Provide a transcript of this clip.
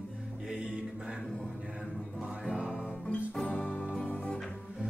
Její kmen ohněm majáku spálí.